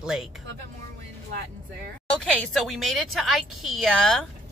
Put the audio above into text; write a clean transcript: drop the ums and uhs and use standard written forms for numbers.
Lake. Love it more when Latin's there. Okay, so we made it to IKEA.